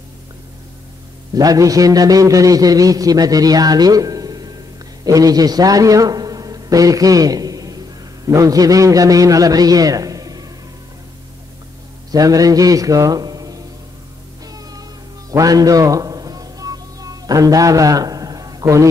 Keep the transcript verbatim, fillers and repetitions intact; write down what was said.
L'avvicendamento dei servizi materiali è necessario perché non si venga meno alla preghiera. San Francesco, quando andava con i